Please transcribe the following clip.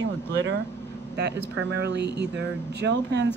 With glitter, that is primarily either gel pens.